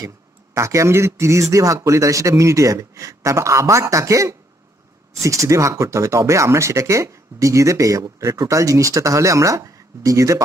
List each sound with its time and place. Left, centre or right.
0.6 s speech: right